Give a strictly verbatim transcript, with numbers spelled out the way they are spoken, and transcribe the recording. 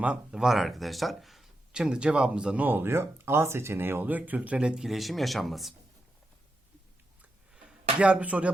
Var arkadaşlar. Şimdi cevabımıza ne oluyor? A seçeneği oluyor. Kültürel etkileşim yaşanması. Diğer bir soruya.